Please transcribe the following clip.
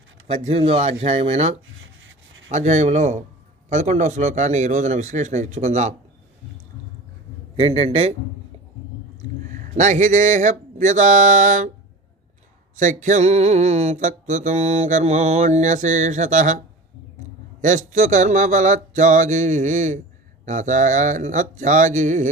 18వ అధ్యాయంలో 11వ శ్లోకాన్ని ఈ రోజున విశ్లేషణ ఇచ్చుకుందాం. ఏంటంటే, నహి దేహభ్యత సఖ్యం తక్తుతం కర్మాణ్యశేషతః యస్తు కర్మఫలత్యాగి నత్యాగి.